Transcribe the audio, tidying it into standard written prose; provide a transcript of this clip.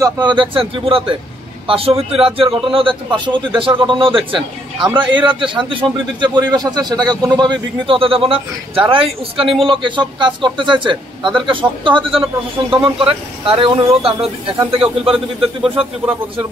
আপনারা দেখছেন ত্রিপুরাতে পার্শ্ববর্তী রাজ্যের ঘটনাও দেখছেন, পার্শ্ববর্তী দেশের ঘটনাও দেখছেন। আমরা এই রাজ্যে শান্তি সম্প্রীতির যে পরিবেশ আছে সেটাকে কোনোভাবেই বিঘ্নিত হতে দেব না। যারাই উস্কানিমূলক এসব কাজ করতে চাইছে তাদেরকে শক্ত হাতে যেন প্রশাসন দমন করে, তার এই অনুরোধ আমরা এখান থেকে অখিল ভারতীয় বিদ্যার্থী পরিষদ ত্রিপুরা প্রদেশের।